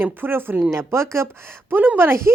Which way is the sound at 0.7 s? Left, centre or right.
Right.